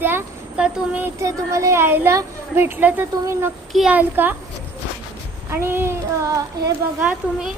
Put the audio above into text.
द्या का तुम्ही इथे तुम्हाला यायला भेटलं तर तुम्ही नक्की याल का. आणि हे बघा तुम्ही.